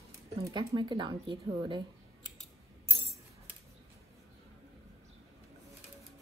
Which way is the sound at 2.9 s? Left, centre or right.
Right.